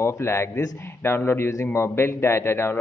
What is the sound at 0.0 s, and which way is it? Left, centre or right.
A man's voice, left.